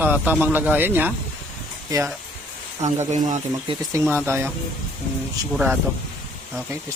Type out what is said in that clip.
Tamang lagayan niya. Kaya ang gagawin muna natin, magtitesting muna tayo kung sigurado. Okay,